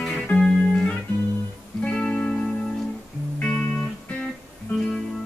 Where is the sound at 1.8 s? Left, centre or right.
Centre.